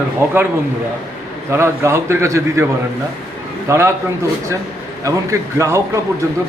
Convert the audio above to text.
Hawker বন্ধুরা, তারা গ্রাহকদের কাছে দিতে পারেন না, তারা আক্রান্ত হচ্ছেন, এমনকি গ্রাহকরা পর্যন্ত।